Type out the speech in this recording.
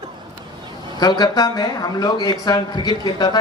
कलकत्ता में हम लोग एक साल क्रिकेट खेलता था।